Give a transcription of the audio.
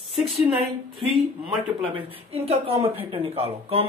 69 3 multiply by, इनका common factor निकालो।